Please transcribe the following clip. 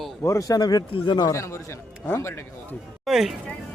भरोशानं भेटतील जनावर. भरोशानं. हा? 100% हो. ठीक आहे.